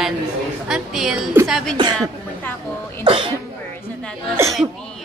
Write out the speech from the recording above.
Until, sabi niya, pupunta ako in November. So that was 20.